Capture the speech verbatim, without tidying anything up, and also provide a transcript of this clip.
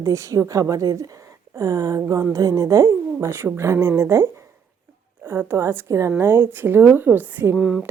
দেশীয় খাবারের গন্ধ এনে দেয় বা সুঘ্রাণ এনে দেয়। তো আজকে রান্নায় ছিল সিম।